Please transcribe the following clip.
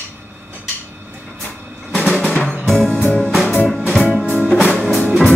(no speech)